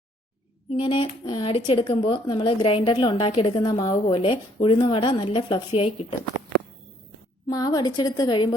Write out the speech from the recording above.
ഇങ്ങനെ അടിച്ചെടുക്കുമ്പോൾ നമ്മൾ ഗ്രൈൻഡറിൽ ഉണ്ടാക്കിയെടുക്കുന്ന മാവ് പോലെ ഉഴുന്നുവട നല്ല ഫ്ലഫിയായി കിട്ടും. മാവ് അടിച്ചെടുത്ത് കഴിയുമ്പോൾ